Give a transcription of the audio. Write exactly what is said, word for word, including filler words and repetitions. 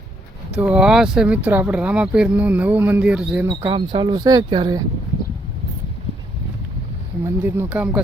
તો આ છે મિત્રો આપણે રામાપીરનું નવું મંદિર, જેનું કામ ચાલુ છે અત્યારે. મંદિરનું કામકાજ.